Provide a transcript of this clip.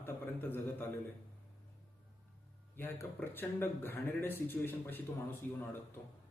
आतापर्यंत जगत आलेलो आहे. या एका प्रचंड घाणेरड्या सिच्युएशन पाशी तो माणूस येऊन अडकतो.